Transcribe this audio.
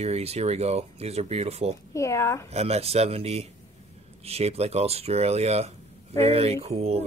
Series, here we go. These are beautiful. Yeah. MS70, shaped like Australia. Very cool.